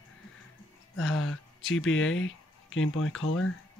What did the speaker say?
GBA, Game Boy Color.